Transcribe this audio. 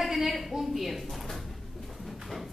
A tener un tiempo.